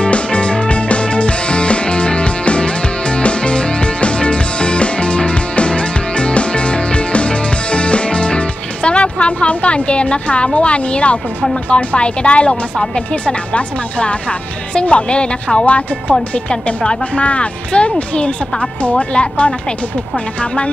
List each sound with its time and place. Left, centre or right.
0.0 s music: left
11.7 s speech: left